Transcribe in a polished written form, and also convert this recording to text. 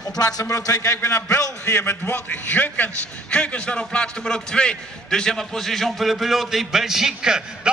Op plaats nummer 2 kijken we naar België met Wout Geukens. Geukens daar op plaats nummer 2. Deuxième position pour le pilote de Belgique.